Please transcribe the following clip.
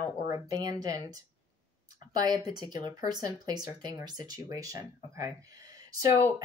Or abandoned by a particular person, place, or thing, or situation. Okay. So